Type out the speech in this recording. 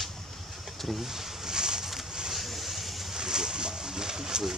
ជ្រី។